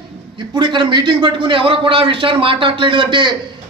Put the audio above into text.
ఇప్పుడు ఇక్కడ మీటింగ్ పెట్టుకుని ఎవరు కూడా ఆ విషయాన్ని మాట్లాడలేదంటే.